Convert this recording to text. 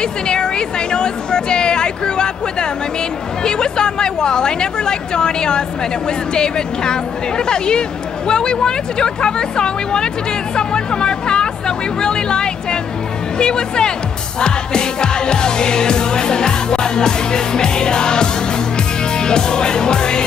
He's an Aries. I know his birthday. I grew up with him. I mean, he was on my wall. I never liked Donny Osmond. It was David Cassidy. What about you? Well, we wanted to do a cover song. We wanted to do someone from our past that we really liked, and he was it. I think I love you. Isn't that what life is made of? Though it worries.